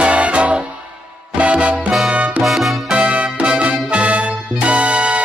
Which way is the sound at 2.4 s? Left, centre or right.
Centre.